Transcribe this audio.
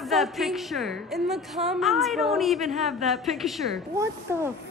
That picture. In the comments, I don't even have that picture. What the?